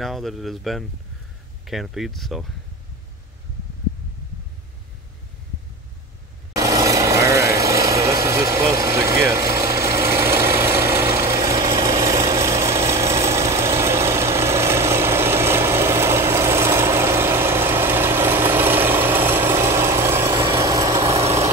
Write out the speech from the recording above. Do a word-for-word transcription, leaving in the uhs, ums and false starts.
Now that it has been canopied, so. All right, so this is as close as it gets.